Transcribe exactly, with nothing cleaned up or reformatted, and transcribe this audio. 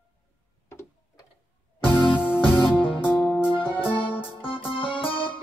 (no speech)